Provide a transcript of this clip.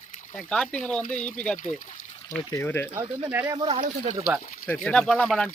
என் காட்டுங்கிற வந்து EB Karthi. Okay, இவரு. அவர்கிட்ட வந்து நிறைய முறை ஆலோசனை கேட்டிருப்பார். சரி. என்ன பண்ணலாம் பண்ணலான்ட்டு.